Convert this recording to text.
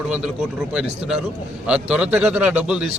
300 కోట్ల రూపాయలు ఇస్తున్నారు. ఆ త్వరితగతిన డబ్బులు.